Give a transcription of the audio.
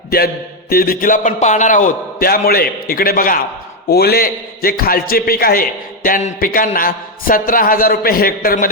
ते देखील आपण पाहणार आहोत. त्यामुळे इकडे बघा, ओले जे खालचे पीक आहे त्या पिकांना 17,000 रुपये हेक्टरमध्ये.